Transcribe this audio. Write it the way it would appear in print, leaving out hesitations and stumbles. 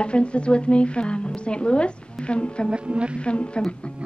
References with me from St. Louis, from.